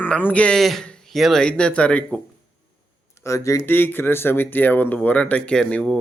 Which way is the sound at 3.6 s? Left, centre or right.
Left.